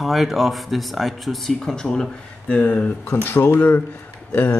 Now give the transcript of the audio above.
Part of this I2C controller. The controller.